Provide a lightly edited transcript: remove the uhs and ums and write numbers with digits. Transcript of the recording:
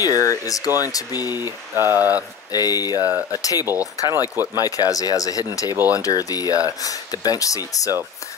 Here is going to be a table, kind of like what Mike has. He has a hidden table under the bench seat. So